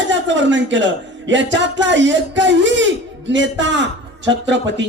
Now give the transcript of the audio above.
राजाचं वर्णन केलं. याच्यातला एकही नेता छत्रपती.